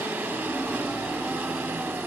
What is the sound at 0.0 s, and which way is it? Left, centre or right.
Light engine, right.